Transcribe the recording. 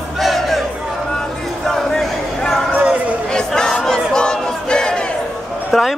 Estamos con ustedes. Traemos.